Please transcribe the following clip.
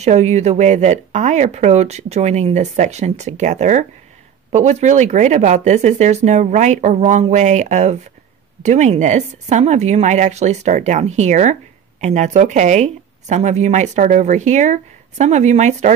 Show you the way that I approach joining this section together. But what's really great about this is there's no right or wrong way of doing this. Some of you might actually start down here, and that's okay. Some of you might start over here. Some of you might start